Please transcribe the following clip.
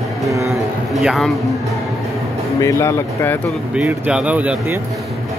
यहाँ मेला लगता है तो भीड़ ज़्यादा हो जाती है।